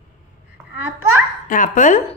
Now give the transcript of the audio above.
Apple. Apple.